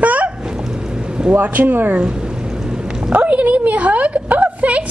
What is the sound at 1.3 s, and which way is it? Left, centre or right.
Speech, right.